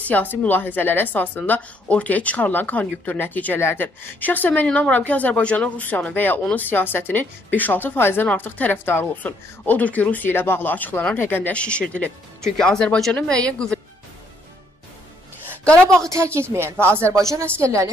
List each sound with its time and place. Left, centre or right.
0.0 s a woman's voice: left
3.5 s a woman's voice: left
4.6 s a woman's voice: centre
4.9 s a woman's voice: left
9.1 s a woman's voice: left
11.5 s a woman's voice: centre
15.6 s a woman's voice: centre
16.0 s a woman's voice: right
16.8 s speech: right
17.1 s a woman's voice: right